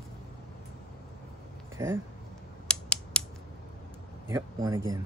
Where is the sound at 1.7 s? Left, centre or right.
Centre.